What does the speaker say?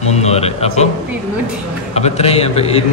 300. അപ്പൊ എത്രയാ?